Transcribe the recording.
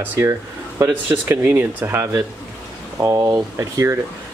Here, but it's just convenient to have it all adhered.